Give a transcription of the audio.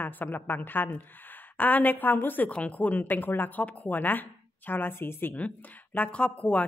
สำหรับบางท่าน ในความรู้สึกของคุณเป็นคนรักครอบครัวนะ ชาวราศีสิงห์รักครอบครัว